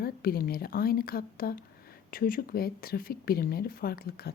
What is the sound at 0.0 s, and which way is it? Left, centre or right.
Speech, left.